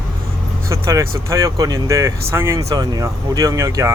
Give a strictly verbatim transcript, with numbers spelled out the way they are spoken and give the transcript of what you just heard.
스타렉스 타이어권인데 상행선이야. 우리 영역이.